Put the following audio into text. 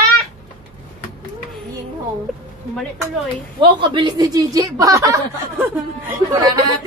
Yinghong. Mali tuloy. Wow, kabilis ni Gigi pa. Wala na.